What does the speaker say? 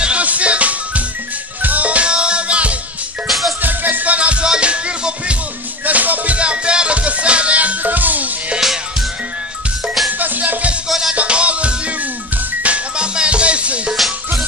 Good shit. All right. Special dedication going out to all you beautiful people that's gonna be down better this Saturday afternoon. Special dedication going out to all of you. And my man Mason. Good to